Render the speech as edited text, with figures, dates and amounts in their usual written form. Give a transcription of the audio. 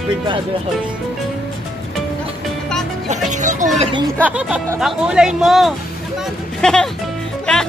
Big Brother house. Kakulay niya. Kakulay mo!